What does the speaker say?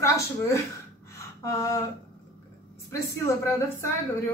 Спросила продавца, говорю,